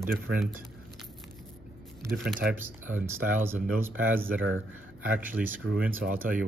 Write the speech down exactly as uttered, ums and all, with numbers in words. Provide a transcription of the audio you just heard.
Different, different types and styles of nose pads that are actually screw in. So I'll tell you.